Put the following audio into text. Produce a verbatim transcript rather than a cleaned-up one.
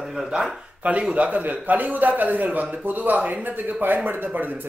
கதிர்கள் தான் கலியூதா கதிர்கள். கலியூதா கதிர்கள் வந்து பொதுவாக என்னத்துக்கு பயன்படுத்தப்படுதுன்னு.